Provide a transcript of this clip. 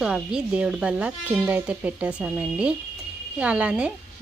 So అవి దేవుడి బల్ల కింద అయితే పెట్టేశామండి. అలానే.